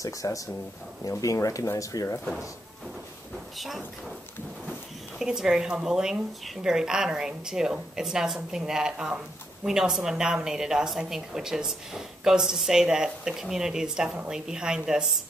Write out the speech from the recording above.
Success and being recognized for your efforts. Shock. I think it's very humbling and very honoring too. It's not something that we know someone nominated us, I think, which is goes to say that the community is definitely behind this.